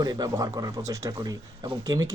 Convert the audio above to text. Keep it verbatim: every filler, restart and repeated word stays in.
করে ব্যবহার করার প্রচেষ্টা করি এবং কেমিক্যাল।